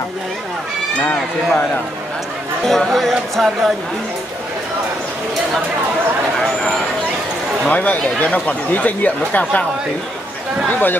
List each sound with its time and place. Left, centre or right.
2.6 s speech: centre
7.7 s speech: left
10.7 s speech: left